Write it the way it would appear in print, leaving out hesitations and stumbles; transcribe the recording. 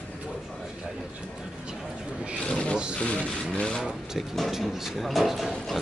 Michelle Watson now taking to the scales.